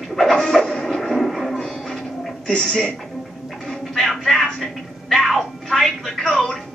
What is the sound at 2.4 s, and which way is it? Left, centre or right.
Speech, left.